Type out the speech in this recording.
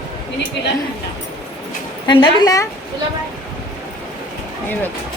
थंडा पिला. हे बघ.